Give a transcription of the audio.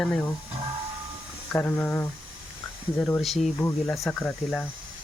नाही हो, कारण दरवर्षी भोगीला, सक्रातीला.